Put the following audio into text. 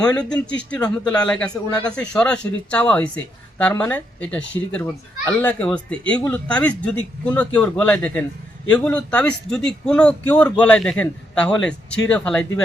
মঈনুদ্দিন চিশতি রহমতুল্লাহ আলাইহির কাছে, ওনার কাছে সরাসরি চাওয়া হয়েছে, তার মানে এটা শিরকের মধ্যে। আল্লাহকে ওয়াস্তে এগুলো তাবিজ যদি কোনো কেউর গলায় দেখেন, এগুলো তাবিজ যদি কোনো কেউর গলায় দেখেন, তাহলে ছিঁড়ে ফেলাই দিবেন।